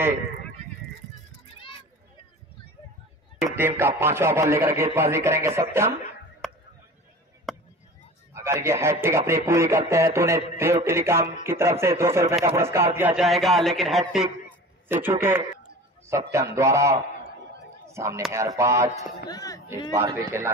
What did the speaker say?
Team का पांचवा ball लेकर गेंदबाजी करेंगे सत्यम। अगर ये हैट्रिक अपनी पूरी करते हैं तो उन्हें देव टेलीकॉम की तरफ से 200 रुपए का पुरस्कार दिया जाएगा, लेकिन हैट्रिक से चूके सत्यम द्वारा। सामने है अरबाज, एक बार भी खेलना।